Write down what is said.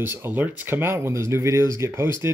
Those alerts come out when those new videos get posted.